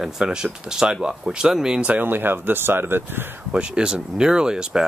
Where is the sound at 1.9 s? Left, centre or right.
Right.